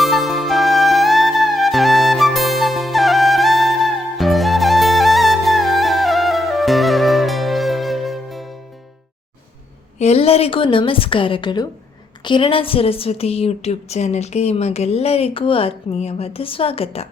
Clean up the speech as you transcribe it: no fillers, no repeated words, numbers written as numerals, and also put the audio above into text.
ಎಲ್ಲರಿಗೂ ನಮಸ್ಕಾರಗಳು. ಕಿರಣ ಸರಸ್ವತಿ ಯೂಟ್ಯೂಬ್ ಚಾನೆಲ್ಗೆ ನಿಮಗೆಲ್ಲರಿಗೂ ಆತ್ಮೀಯವಾದ ಸ್ವಾಗತ.